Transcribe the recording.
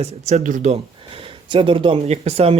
Це дурдом. Це дурдом. Як писав.